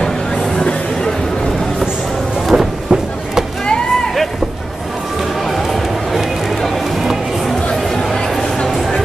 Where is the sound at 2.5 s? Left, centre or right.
Centre.